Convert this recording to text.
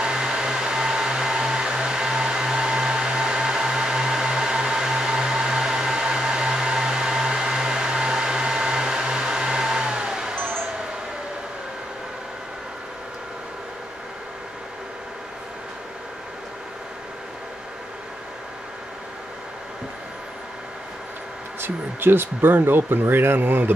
See where it just burned open right on one of the